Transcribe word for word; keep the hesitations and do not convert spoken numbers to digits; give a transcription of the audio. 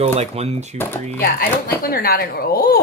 Go like one, two, three. Yeah, I don't like when they're not in order. Oh.